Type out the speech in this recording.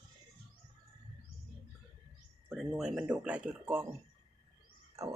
พุ้นน่ะ หน่วยมันดกหลายจนกอง เอา